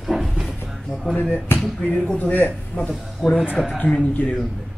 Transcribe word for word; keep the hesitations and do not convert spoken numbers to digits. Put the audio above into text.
まあ、これでフック入れることで、またこれを使って決めにいけれるんで。